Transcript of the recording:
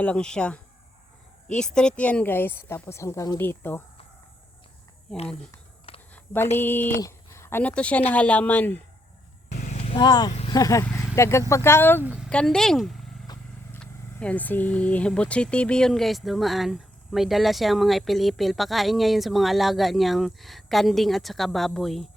Lang siya. I-straight yan, guys. Tapos hanggang dito. Yan. Bali, ano to siya na halaman. Ah, dagag pagkaog kanding. Yan si Butchi TV yun, guys, dumaan. May dala siyang mga ipil-ipil. Pakain niya yun sa mga alaga niyang kanding at saka baboy.